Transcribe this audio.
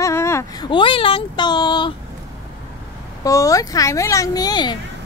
อุ้ยรังต่อ โอ้ยขายไหมรังนี้